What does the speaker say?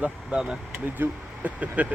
ഇതാണ് ലിജു.